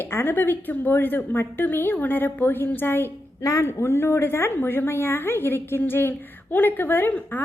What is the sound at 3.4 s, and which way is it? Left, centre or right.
Speech, left.